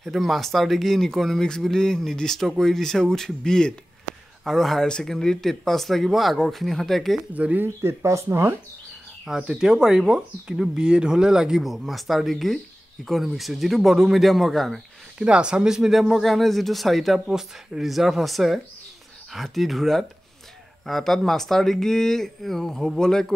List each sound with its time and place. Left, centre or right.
0.0 s speech: centre
7.3 s speech: right
7.6 s speech: right
9.5 s speech: centre
11.6 s speech: centre
15.1 s speech: centre
17.3 s speech: centre